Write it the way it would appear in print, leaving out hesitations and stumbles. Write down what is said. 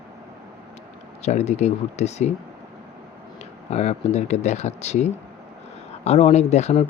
চারিদিকে ঘুরতেছি আর আপনাদেরকে দেখাচ্ছি। আরও অনেক দেখানোর।